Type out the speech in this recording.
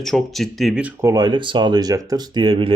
Çok ciddi bir kolaylık sağlayacaktır diyebilirim.